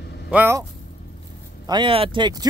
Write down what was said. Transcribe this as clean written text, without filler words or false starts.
Well, I'm gonna take two.